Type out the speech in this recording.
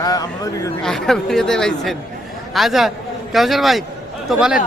ভিডিওতে পাইছেন। আচ্ছা কাউসার ভাই, তো বলেন।